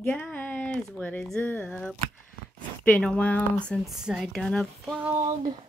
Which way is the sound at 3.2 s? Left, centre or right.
Left.